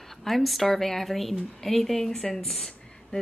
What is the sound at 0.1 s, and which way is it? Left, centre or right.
A woman's voice, centre.